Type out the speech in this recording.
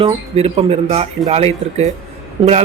விருப்பம் இருந்தால் இந்த ஆலயத்திற்கு உங்களால்.